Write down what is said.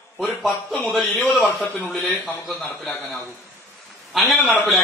ഒരു 10 മുതൽ 20 വർഷത്തിനുള്ളിലേ നമുക്ക് നടപ്പിലാക്കാനാകൂ. അങ്ങനെ നടപ്പിലാക്കി.